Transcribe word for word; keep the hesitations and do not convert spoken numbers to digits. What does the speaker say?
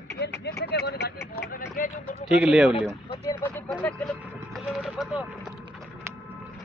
ठीक, ले आओ ले आओ।